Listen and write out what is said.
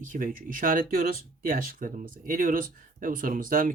2 ve 3'ü işaretliyoruz. Diğer şıklarımızı eliyoruz ve bu sorumuzda.